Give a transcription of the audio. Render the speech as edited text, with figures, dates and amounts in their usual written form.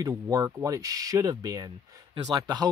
To work, what it should have been is like the whole